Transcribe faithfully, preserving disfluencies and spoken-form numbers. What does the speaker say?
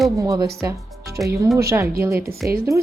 Обмовився, що йому жаль ділитися із друзями.